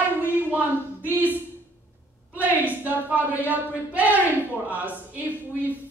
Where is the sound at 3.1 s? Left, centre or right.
Right.